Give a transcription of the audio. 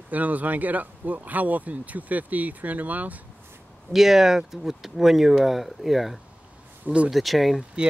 In other words, when I get up, well, how often? 250, 300 miles? Yeah, when you lube the chain.